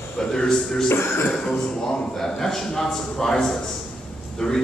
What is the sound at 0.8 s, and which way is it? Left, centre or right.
Speech, left.